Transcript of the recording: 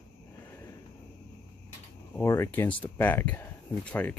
Or against the back. Let me try.